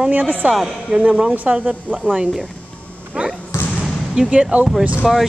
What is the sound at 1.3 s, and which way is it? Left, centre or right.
Speech, right.